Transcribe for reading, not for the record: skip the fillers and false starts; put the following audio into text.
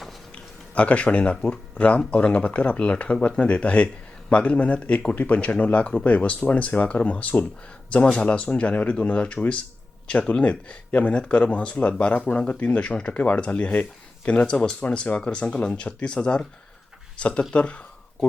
आकाशवाणी नागपूर, राम औरंगाबादकर आपल्याला ठळक बातम्या देत आहे. मागील महिन्यात 1 कोटी 95 लाख रुपये वस्तू आणि सेवा कर महसूल जमा झाला असून जानेवारी 2024च्या तुलनेत या महिन्यात कर महसुलात 12.3% वाढ झाली आहे. केंद्राचं वस्तू आणि सेवा कर संकलन 36,077 कोटी.